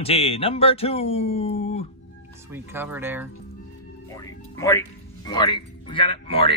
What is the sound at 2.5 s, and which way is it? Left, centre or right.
Speech, centre.